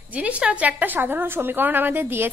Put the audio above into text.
জিনিসটা হচ্ছে একটা সাধারণ সমীকরণ আমাদের দিয়েছে।